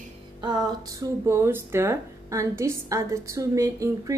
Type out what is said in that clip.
Two bowls there, and these are the two main ingredients.